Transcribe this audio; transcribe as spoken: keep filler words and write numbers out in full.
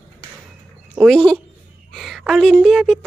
อุ๊ย เอาลิ้นเลียพี่